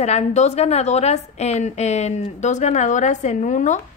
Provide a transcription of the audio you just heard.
Serán dos ganadoras en uno.